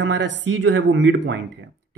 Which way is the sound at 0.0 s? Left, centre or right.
Right.